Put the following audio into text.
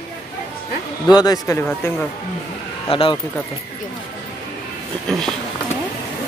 Dua dua sekali, bhatenga. Ada oke kata.